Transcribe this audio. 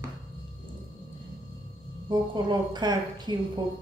Vou colocar aqui um pouco.